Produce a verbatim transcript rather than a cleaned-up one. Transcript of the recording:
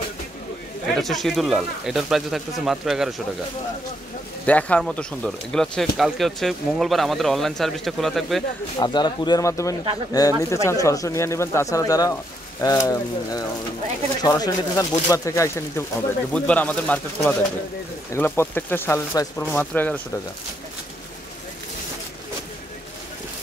এটা হচ্ছে সিঁদুর লাল, এটার প্রাইসও থাকতেছে মাত্র এগারোশো টাকা। দেখার মতো সুন্দর। এগুলো হচ্ছে কালকে হচ্ছে মঙ্গলবার আমাদের অনলাইন সার্ভিসটা খোলা থাকবে। আর যারা কুরিয়ার মাধ্যমে নিতে চান সরাসরি নিয়ে নেবেন। তাছাড়া যারা সরাসরি নিতে চান বুধবার থেকে এসে নিতে হবে, যে বুধবার আমাদের মার্কেট খোলা থাকবে। এগুলো প্রত্যেকটা শালের প্রাইস পড়বে মাত্র এগারোশো টাকা।